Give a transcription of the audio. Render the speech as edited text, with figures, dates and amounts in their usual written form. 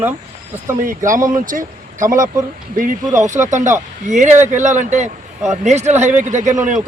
ప్రస్తుతం ఈ గ్రామం నుంచి కమలాపూర్, బీబీపూర్, ఔసలతండ ఈ ఏరియాలోకి వెళ్ళాలంటే నేషనల్ హైవేకి దగ్గరలోనే ఒక